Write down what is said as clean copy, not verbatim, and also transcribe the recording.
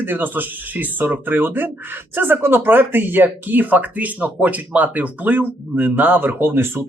9643-1 – це законопроекти, які фактично хочуть мати вплив на Верховний суд.